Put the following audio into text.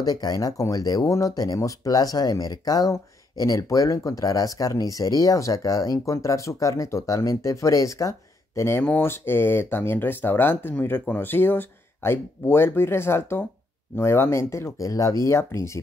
De cadena como el D1, tenemos plaza de mercado. En el pueblo encontrarás carnicería, o sea, que vas a encontrar su carne totalmente fresca. Tenemos también restaurantes muy reconocidos. Ahí vuelvo y resalto nuevamente lo que es la vía principal.